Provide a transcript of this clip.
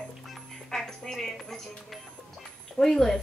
I can see that, Virginia. Where you live?